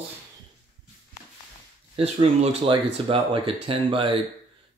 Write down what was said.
This room looks like it's about like a 10 by